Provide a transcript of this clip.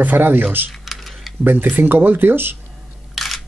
Microfaradios, 25 voltios.